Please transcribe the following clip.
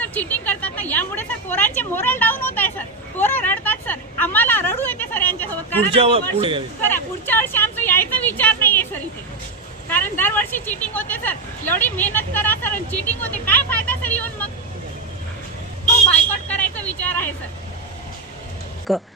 Cheating करतात ना, यामुळे सर पोरांचे मोरल डाऊन होत आहे सर. पोरं रडतात सर, आम्हाला रडू येते सर यांच्यासोबत. कारण सर, पुढच्या वर्षी आमचं यायचा विचार नाहीये सर इथे, कारण दरवर्षी चिटिंग होते सर. एवढी मेहनत करा सर आणि चिटिंग होते, काय फायदा सर येऊन मग? हो, बायकॉट करायचा विचार आहे सर.